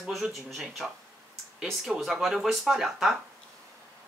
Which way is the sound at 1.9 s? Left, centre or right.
Centre.